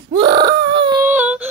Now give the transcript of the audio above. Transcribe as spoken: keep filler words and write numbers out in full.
Whoa!